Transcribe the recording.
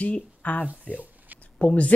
Pomos.